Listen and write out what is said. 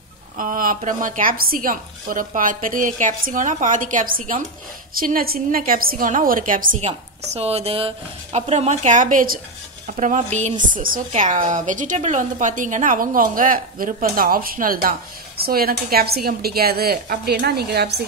அப்புறமா கேப்சிகம், ஒரு பெரிய கேப்சிகம்னா பாதி கேப்சிகம், சின்ன சின்ன கேப்சிகம்னா ஒரு கேப்சிகம். ஸோ இது அப்புறமா கேபேஜ், அப்புறமா beans. So vegetable வந்து பார்த்தீங்கன்னா அவங்கவுங்க விருப்பம் தான், ஆப்ஷனல் தான். ஸோ எனக்கு கேப்சிகம் பிடிக்காது அப்படின்னா நீங்கள் கேப்சிகம்.